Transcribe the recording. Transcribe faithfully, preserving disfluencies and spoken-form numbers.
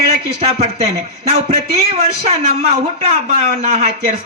ಹೇಳಕ್ ಇಷ್ಟಪಡ್ತೇನೆ. ನಾವು ಪ್ರತಿ ವರ್ಷ ನಮ್ಮ ಹುಟ್ಟು ಹಬ್ಬವನ್ನ ಆಚರಿಸ್ತೀವಿ.